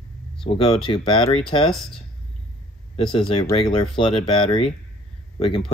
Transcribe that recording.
So we'll go to battery test. This is a regular flooded battery. We can put